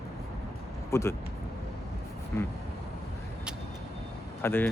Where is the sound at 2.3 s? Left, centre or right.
Centre.